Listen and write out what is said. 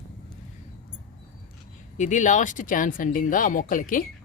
ఇది last chance అండి ఇంకా ఆ మొక్కలకి.